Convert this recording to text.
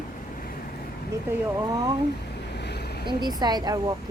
Dito yung in this side are walking.